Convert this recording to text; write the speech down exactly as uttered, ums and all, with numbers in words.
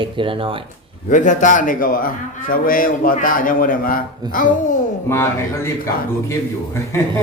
ล็กทีละน้อย เฮือนตาตานี่ก็ว่าอ้าวสะเววบ่ตายังบ่ได้มา เอ้า มาไงก็รีบกลับดูคลิปอยู่